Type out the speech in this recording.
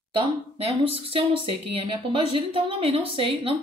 Então, né, se eu não sei quem é minha pombagira, então também não sei, não.